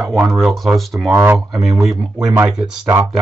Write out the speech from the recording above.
One real close tomorrow. I mean, we might get stopped.